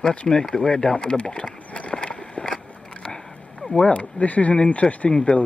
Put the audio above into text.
Let's make the way down to the bottom. Well, this is an interesting building.